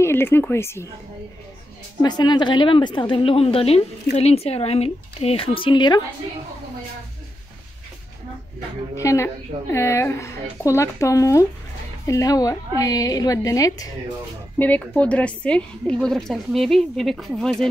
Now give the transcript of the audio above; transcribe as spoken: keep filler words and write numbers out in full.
الاتنين كويسين، بس أنا غالبا بستخدم لهم دالين. دالين سعره عامل خمسين ليرة. هنا آه kulak pamuğu اللي هو آه الودانات، bebek pudrası البودرة بتاعت البيبي، bebek vazelin.